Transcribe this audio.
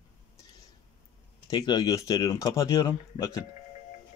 Tekrar gösteriyorum. Kapatıyorum. Bakın.